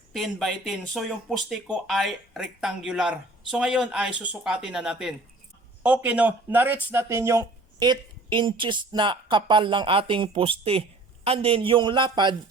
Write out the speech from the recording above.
10 by 10. So yung poste ko ay rectangular. So ngayon ay susukatin na natin. Okay no, na-reach natin yung 8 inches na kapal ng ating poste. And then yung lapad